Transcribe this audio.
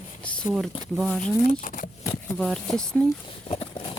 Сорт бажаний, вартісний.